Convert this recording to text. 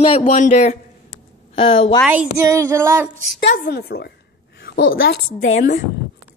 You might wonder why there's a lot of stuff on the floor. Well, that's them.